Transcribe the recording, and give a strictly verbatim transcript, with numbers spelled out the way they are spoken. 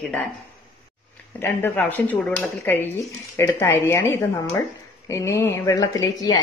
ഇടാൻ. രണ്ട് പ്രാവശ്യം ചൂടുവെള്ളത്തിൽ കഴുകി എടുത്ത അരിയാണ് ഇത്. നമ്മൾ ഇനി വെള്ളത്തിലേക്ക് ഈ